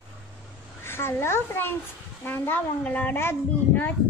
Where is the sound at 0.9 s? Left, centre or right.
Left.